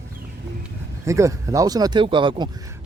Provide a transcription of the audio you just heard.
그러니까 라오스나 태국 가갖고.